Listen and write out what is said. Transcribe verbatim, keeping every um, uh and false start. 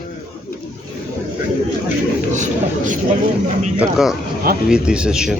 Така дві тисячі.